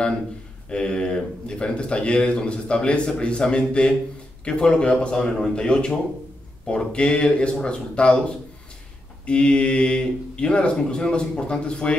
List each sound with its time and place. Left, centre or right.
0.7 s speech: centre
9.2 s speech: left